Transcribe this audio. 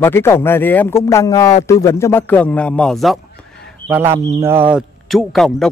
Và cái cổng này thì em cũng đang tư vấn cho bác Cường là mở rộng và làm trụ cổng độc.